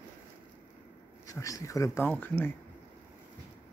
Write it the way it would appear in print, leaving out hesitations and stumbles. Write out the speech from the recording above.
It's actually got a balcony.